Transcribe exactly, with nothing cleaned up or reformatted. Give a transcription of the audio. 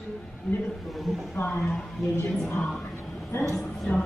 Liverpool via Regent's Park. First stop.